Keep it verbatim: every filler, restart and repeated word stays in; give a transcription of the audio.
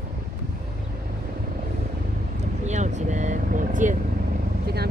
边有一个火箭，这敢。